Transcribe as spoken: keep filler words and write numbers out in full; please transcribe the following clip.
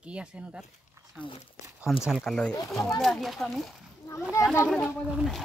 কি আছেনো তাত চাওঁগৈ। সঞ্চালকালয়। আহি আছোঁ আমি।